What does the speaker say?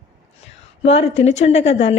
వారు తినుచుండగా దాన్ని